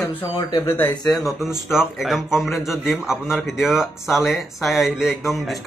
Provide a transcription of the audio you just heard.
চেমচাঙৰ tablet আহিছে নতুন stock, একদম কম ৰেঞ্জত দিম। আপোনাৰ ভিডিঅ' চালে, চাই আহিলে একদম।